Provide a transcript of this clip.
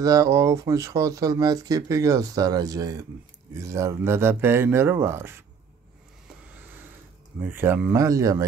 Ofenschottel met kipi göstereceğim. Üzerinde de peyniri var. Mükemmel yemek.